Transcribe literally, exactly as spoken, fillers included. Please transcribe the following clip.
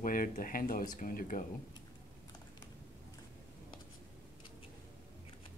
Where the handle is going to go.